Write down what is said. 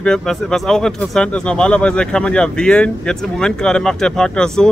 Was auch interessant ist, normalerweise kann man ja wählen. Jetzt im Moment gerade macht der Park das so.